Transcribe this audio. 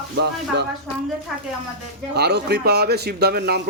বাহ, বাবা সঙ্গে থাকে আমাদের। আরো কৃপা হবে শিবধামের নাম।